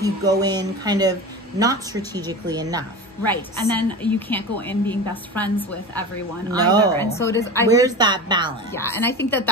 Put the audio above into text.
You go in kind of not strategically enough. Right. And then you can't go in being best friends with everyone either. And so it is. Where's that balance? Yeah. And I think that